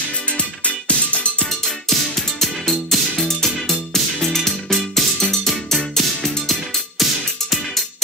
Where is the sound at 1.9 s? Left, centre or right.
Centre.